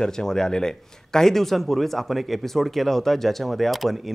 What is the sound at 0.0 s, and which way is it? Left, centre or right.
Speech, centre.